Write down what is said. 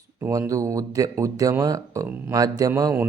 ಒಂದು ಉದ್ಯಮ ಮಾಧ್ಯಮ.